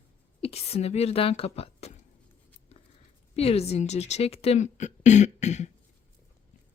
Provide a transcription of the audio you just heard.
İkisini birden kapattım. Bir zincir çektim.